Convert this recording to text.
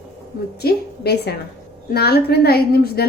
ಮುಚ್ಚಿ ಬೇಯಿಸೋಣ. 4ರಿಂದ 5 ನಿಮಿಷದಲ್ಲಿ.